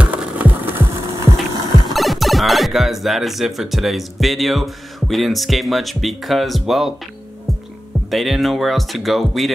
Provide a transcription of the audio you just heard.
Alright guys, that is it for today's video. We didn't skate much because, well, they didn't know where else to go. We didn't.